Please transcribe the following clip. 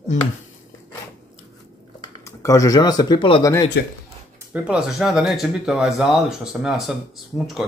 Kaže, žena se pripala da neće, pripala se žena da neće biti ovaj zaliv što sam ja sad smučkao.